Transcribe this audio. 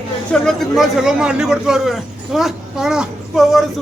செல்வத்துக்கு மேல செல்வமா அள்ளி கொடுத்து வருவேன். ஆனா ஒவ்வொரு.